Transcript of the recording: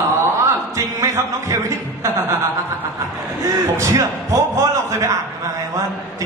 จริงไหมครับน้องเควิน ผมเชื่อเพราะเราเคยไปอ่านมาไงว่า